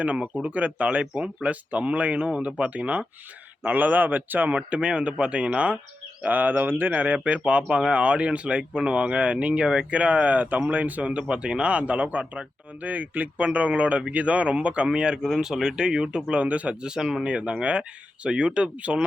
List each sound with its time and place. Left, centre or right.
0.0 s speech: right
6.2 s speech: right